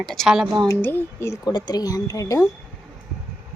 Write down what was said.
చాలా బాగుంది. ఇది కూడా 300.